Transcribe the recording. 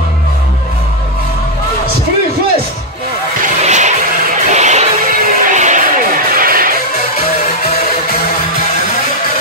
Springfest.